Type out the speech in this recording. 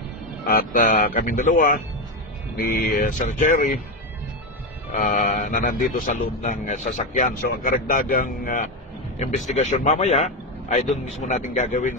At kaming dalawa ni Sir Jerry na nandito sa loob ng sasakyan. So ang karagdagang investigasyon mamaya ay doon mismo natin gagawin.